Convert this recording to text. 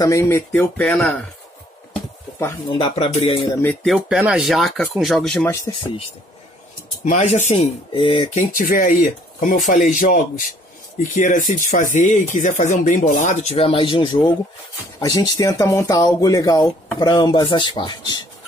Também meteu o pé na... Opa, não dá pra abrir ainda. Meteu o pé na jaca com jogos de Master System. Mas assim, quem tiver aí, como eu falei, jogos e queira se desfazer e quiser fazer um bem bolado, tiver mais de um jogo, a gente tenta montar algo legal para ambas as partes.